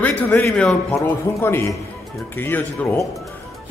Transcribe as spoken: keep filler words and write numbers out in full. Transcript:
엘리베이터 내리면 바로 현관이 이렇게 이어지도록.